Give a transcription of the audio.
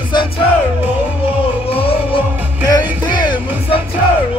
문상철, KT 문상철.